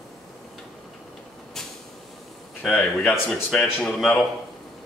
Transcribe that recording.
Okay, we got some expansion of the metal.